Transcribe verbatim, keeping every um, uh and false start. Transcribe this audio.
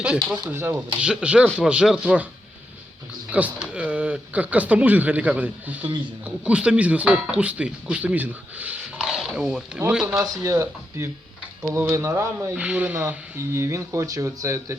Хтось просто взяв обрізав. Ж- жертва, жертва кас, э, ка- кастомузинга или как это? Кустомізінга. Ку- Кустомизинг, слово кусты, кустомизинг. Вот. Мы- От у нас є пів, половина рами Юрина, і він хоче оцей.